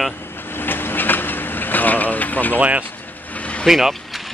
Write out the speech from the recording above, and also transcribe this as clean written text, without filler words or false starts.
From the last cleanup.